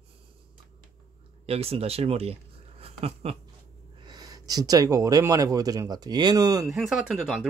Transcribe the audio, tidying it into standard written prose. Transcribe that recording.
여기 있습니다. 실물이. 진짜 이거 오랜만에 보여드리는 것 같아요. 얘는 행사 같은 데도 안 들고.